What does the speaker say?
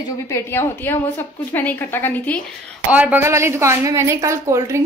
जो भी पेटियां होती हैं वो सब कुछ मैंने इकट्ठा करनी थी। और बगल वाली दुकान में मैंने कल कोल्ड ड्रिंक।